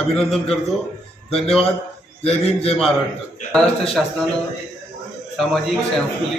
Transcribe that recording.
अभिनंदन करतो. धन्यवाद. जय भीम, जय महाराष्ट्र. महाराष्ट्र शासनानं सामाजिक, सांस्कृतिक.